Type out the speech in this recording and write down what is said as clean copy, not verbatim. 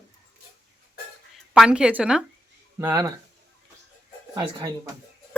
পান খেয়েছো না? না না, আজ খাইনি পান।